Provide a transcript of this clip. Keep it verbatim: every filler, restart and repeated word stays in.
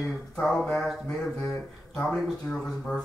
Final match, the main event, Dominik Mysterio versus Murphy.